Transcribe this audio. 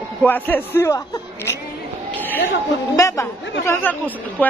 Kuasesiwa. Beba, utaanza.